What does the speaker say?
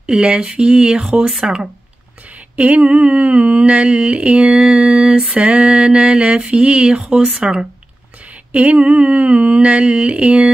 لفي خسر. إن الإنسان لفي خسر. إن.